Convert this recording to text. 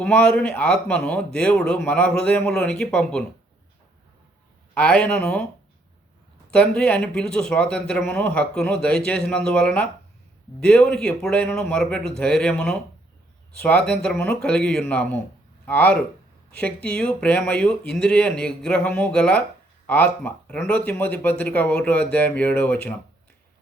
కుమారుని ఆత్మను దేవుడు మన హృదయములోనికి పంపును. ఆయనను తండ్రి అని పిలుచు స్వాతంత్ర్యమును హక్కును దయచేసినందువలన దేవునికి ఎప్పుడైనను మొరపెట్టు ధైర్యమును స్వాతంత్రమును కలిగి ఉన్నాము. 6. శక్తియు ప్రేమయు ఇంద్రియ నిగ్రహము గల ఆత్మ. 2 తిమోతి పత్రిక 1వ అధ్యాయం 7వ వచనం.